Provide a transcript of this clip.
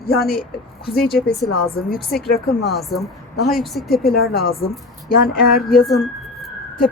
Yani kuzey cephesi lazım, yüksek rakım lazım, daha yüksek tepeler lazım. Yani eğer yazın